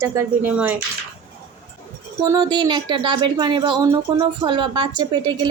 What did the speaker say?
টাকার বিনিময়ে। কোনো দিন একটা ডাবের পানি বা অন্য কোনো ফল বা বাচ্চা পেটে গেলে।